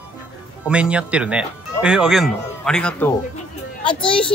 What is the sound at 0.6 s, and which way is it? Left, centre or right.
Speech, centre.